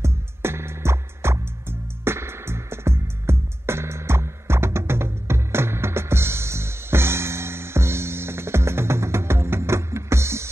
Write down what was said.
(no speech)